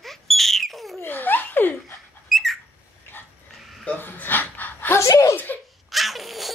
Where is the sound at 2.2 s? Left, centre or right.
Centre.